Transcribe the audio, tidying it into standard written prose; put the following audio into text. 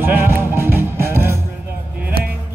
Town, and every lucky angel.